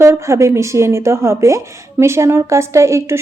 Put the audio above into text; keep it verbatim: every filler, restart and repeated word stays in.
সুন্দরভাবে মিশিয়ে নিতে হবে। মেশানোর কাজটা একটু।